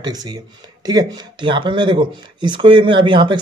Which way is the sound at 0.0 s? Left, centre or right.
Centre.